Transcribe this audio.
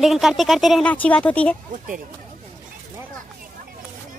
लेकिन करते करते रहना अच्छी बात होती है।